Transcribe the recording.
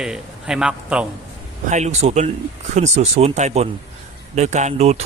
ให้ mark ตรง ให้ลูกสูบนั้นขึ้นสู่ศูนย์ไตบน โดยการดู